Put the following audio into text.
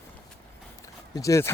이제.